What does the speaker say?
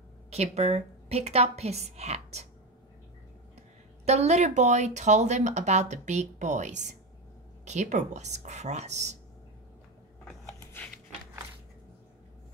Kipper picked up his hat. The little boy told him about the big boys. Kipper was cross.